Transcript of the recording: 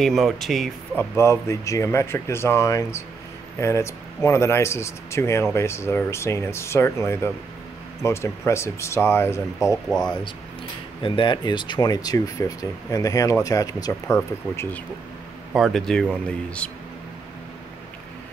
Motif above the geometric designs, and it's one of the nicest two-handle vases I've ever seen, and certainly the most impressive size and bulk-wise. And that is $22.50, and the handle attachments are perfect, which is hard to do on these.